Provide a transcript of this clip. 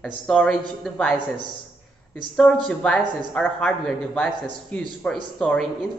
And storage devices. The storage devices are hardware devices used for storing